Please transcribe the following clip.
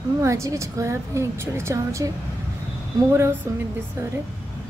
ମୁଁ ଆଜି କିଛି କହିବା ପାଇଁ ଆକ୍ଚୁଆଲି ଚାହୁଁଛି ମୋର ଆଉ ସୁମିତ ବିଷୟରେ।